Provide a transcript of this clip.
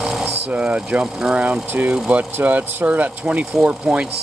It's jumping around too, but it started at 24.6.